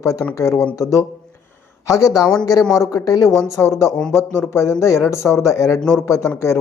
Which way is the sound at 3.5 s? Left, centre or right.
Left.